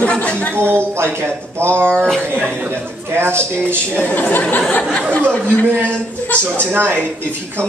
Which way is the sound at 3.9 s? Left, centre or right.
Left.